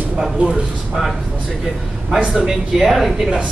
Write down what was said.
Incubadoras, os parques, não sei o quê, mas também que era a integração.